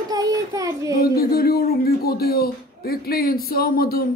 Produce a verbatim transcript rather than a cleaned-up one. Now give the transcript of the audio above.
Odayı tercih Ben de ediyorum. geliyorum büyük odaya. Bekleyin, sığamadım.